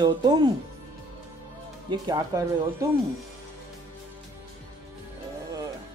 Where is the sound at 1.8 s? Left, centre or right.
Centre.